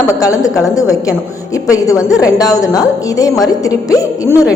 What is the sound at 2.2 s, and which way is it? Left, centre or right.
A woman's voice, centre.